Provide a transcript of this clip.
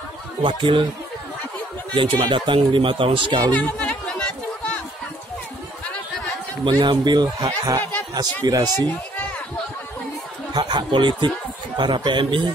Wakil yang cuma datang 5 tahun sekali mengambil hak-hak aspirasi, hak-hak politik para PMI.